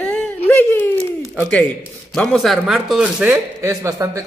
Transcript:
Luigi. Ok, vamos a armar todo el set. Es bastante